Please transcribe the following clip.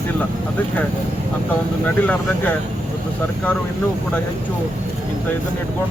ಇಲ್ಲ. ಅದಕ್ಕೆ ಅಂತ ಒಂದು ನಡಿಲಾರ್ದಂಗೆ ಇವತ್ತು ಸರ್ಕಾರ ಇನ್ನೂ ಕೂಡ ಹೆಚ್ಚು ಇಂಥ ಇದನ್ನ ಇಟ್ಕೊಂಡು.